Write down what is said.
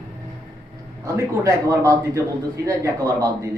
আমি কোটা একেবারে বাদ দিতে বলতেছি না যে একেবারে বাদ দিতে।